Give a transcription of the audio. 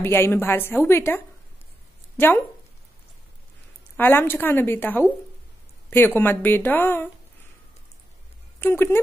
अभी आई मैं बाहर से। हूँ बेटा, जाऊँ आराम से खाना बेटा, हूँ फेंको मत बेटा, तुम कितने।